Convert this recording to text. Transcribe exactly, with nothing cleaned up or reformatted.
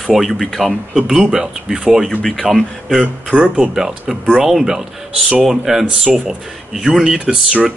Before you become a blue belt, before you become a purple belt, a brown belt, so on and so forth. You need a certain